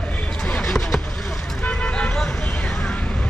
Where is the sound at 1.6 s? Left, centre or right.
Centre.